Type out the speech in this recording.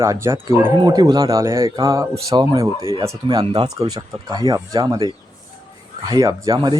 राज्यात केवढी मोठी उलाढाल ह्या एका उत्सवामुळे होते याचा तुम्ही अंदाज करू शकता. काही अब्जामध्ये.